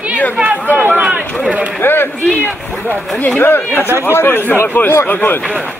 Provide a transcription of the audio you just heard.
Спокойно, спокойно, спокойно.